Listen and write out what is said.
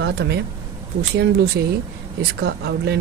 बाद हमें Prussian blue से ही इसका आउटलाइन।